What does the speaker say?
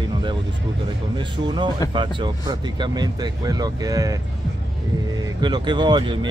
Non devo discutere con nessuno e faccio praticamente quello che voglio. I miei